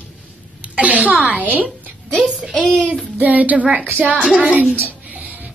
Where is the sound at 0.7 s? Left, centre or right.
Right.